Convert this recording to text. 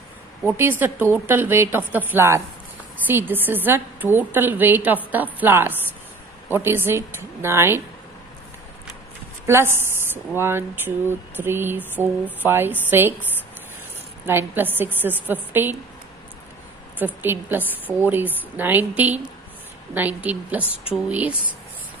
What is the total weight of the flower? See, this is the total weight of the flowers. What is it? 9 plus 1, 2, 3, 4, 5, 6. 9 plus 6 is 15. 15 plus 4 is 19. 19 plus 2 is